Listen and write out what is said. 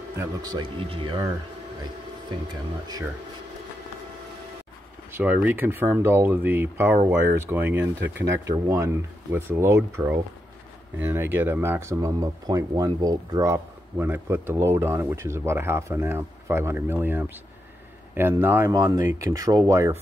That looks like EGR, I think, I'm not sure. So I reconfirmed all of the power wires going into connector 1 with the LoadPro, and I get a maximum of 0.1 volt drop when I put the load on it, which is about a half an amp, 500 milliamps. And now I'm on the control wire